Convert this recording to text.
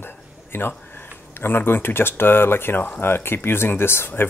You know, I'm not going to just keep using this.